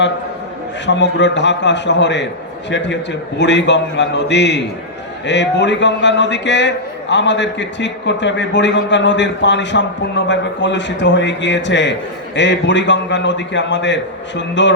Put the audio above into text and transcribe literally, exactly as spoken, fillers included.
সমগ্র ঢাকা শহরের, সেটি হচ্ছে বুড়িগঙ্গা নদী। এই বুড়িগঙ্গা নদীকে আমাদেরকে ঠিক করতে হবে। বুড়িগঙ্গা নদীর পানি সম্পূর্ণভাবে কলুষিত হয়ে গিয়েছে। এই বুড়িগঙ্গা নদীকে আমাদের সুন্দর।